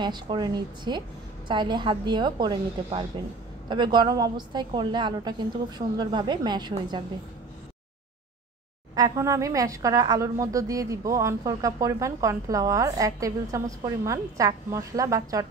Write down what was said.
Mash করে নিচ্ছি। চাইলে হাত দিয়েও করে নিতে পারবেন, তবে গরম অবস্থায় করলে আলুটা কিন্তু খুব সুন্দরভাবে ম্যাশ হয়ে যাবে। এখন আমি ম্যাশ করা আলুর মধ্যে দিয়ে দিব 1/4 কাপ পরিমাণ কর্নফ্লাওয়ার, 1 টেবিল চামচ পরিমাণ চাট মশলা বা চট।